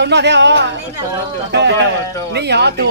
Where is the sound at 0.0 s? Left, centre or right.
Right.